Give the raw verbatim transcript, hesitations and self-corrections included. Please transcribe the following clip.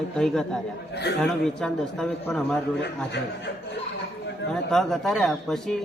તઈ ગતા રહ્યા. એનો વેચાણ દસ્તાવેજ પણ અમારી જોડે હાજર છે. અને ત ગતા રહ્યા પછી.